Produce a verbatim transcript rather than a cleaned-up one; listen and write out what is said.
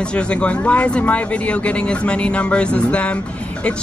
And going, why isn't my video getting as many numbers as them? It's